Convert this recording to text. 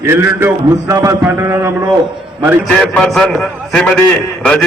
ఎల్లుండి హుస్నాబాద్ పట్టణంలో మరి చైర్పర్సన్ శ్రీమతి రజ.